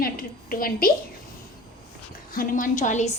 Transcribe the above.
Hanuman Chalisa.